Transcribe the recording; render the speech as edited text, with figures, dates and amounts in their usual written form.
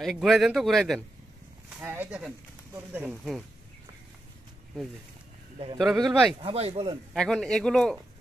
ঘুরাই দেন তো, ঘুরাই দেন। হ্যাঁ, এই দেখেন, গরু দেখেন। হুম। দেখেন। তো রফিকুল ভাই, হ্যাঁ ভাই বলেন। এখন এগুলো।